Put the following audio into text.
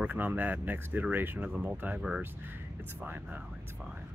Working on that next iteration of the multiverse. It's fine though. It's fine.